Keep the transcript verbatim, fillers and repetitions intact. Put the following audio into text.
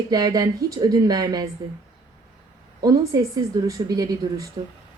Gerçeklerden hiç ödün vermezdi. Onun sessiz duruşu bile bir duruştu.